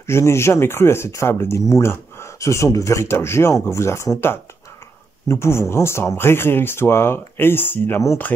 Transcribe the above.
Je n'ai jamais cru à cette fable des moulins. Ce sont de véritables géants que vous affrontâtes. Nous pouvons ensemble réécrire l'histoire et ici la montrer.